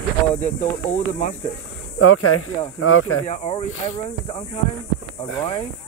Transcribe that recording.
The old masters. Okay. Yeah. To make sure they are already, everyone is on time, arrive.